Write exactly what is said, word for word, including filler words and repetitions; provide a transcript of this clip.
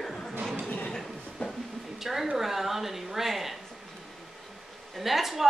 He turned around and he ran. And that's why.